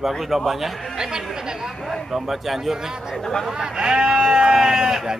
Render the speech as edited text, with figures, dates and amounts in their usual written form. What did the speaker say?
Bagus dombanya. Domba Cianjur nih. Nah, domba Cianjur.